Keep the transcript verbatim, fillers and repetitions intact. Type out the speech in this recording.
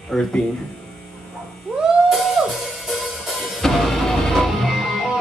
Earthing.